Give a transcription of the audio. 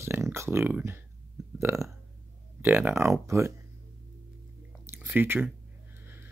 Include the data output feature.